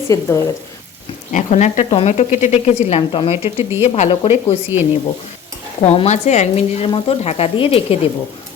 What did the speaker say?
সেদ্ধ হয়ে গেছে। এখন একটা টমেটো কেটে রেখেছিলাম, টমেটোটি দিয়ে ভালো করে কষিয়ে নেব। কম আছে 1 মিনিটের মতো ঢাকা দিয়ে রেখে দেব।